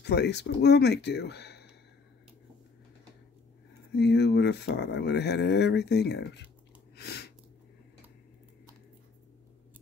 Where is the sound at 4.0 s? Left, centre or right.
Left.